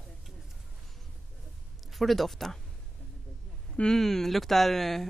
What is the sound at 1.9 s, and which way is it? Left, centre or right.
Speech, centre.